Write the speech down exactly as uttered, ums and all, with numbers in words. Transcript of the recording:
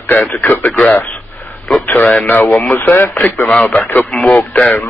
Down to cut the grass. Looked around, no one was there. Picked the mower back up and walked down.